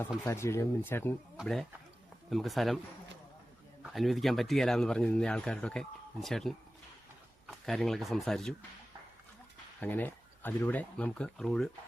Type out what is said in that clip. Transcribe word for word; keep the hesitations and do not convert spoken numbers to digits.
സംസാരിച്ച് കഴിയുമ്പോൾ മിൻചേട്ടൻ ഇവിടെ നമുക്ക് സ്ഥലം അനുവദിക്കാൻ പറ്റുകയില്ല എന്ന് പറഞ്ഞ് നിന്ന ആൾക്കാരോടൊക്കെ മിൻചേട്ടൻ കാര്യങ്ങളൊക്കെ സംസാരിച്ചു. അങ്ങനെ അതിലൂടെ നമുക്ക് റോഡ്.